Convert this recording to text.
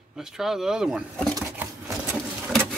Let's try the other one.